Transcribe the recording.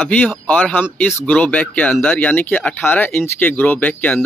अभी और हम इस ग्रो बैग के अंदर यानी कि 18 इंच के ग्रो बैग के अंदर।